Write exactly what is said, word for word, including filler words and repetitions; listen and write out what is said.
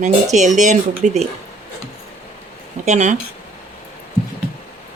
మంచి హెల్దీ అయిన ఫుడ్ ఇది, ఓకేనా?